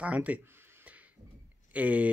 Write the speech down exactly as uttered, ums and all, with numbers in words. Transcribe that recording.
Tante. E